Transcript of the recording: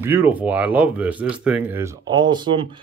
Beautiful. I love this. This thing is awesome.